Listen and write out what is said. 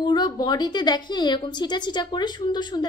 পুরো বডিতে দেখেন এরকম ছিটা ছিটা করে সুন্দর সুন্দর।